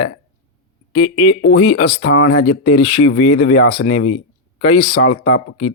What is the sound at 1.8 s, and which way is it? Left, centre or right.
Speech, left.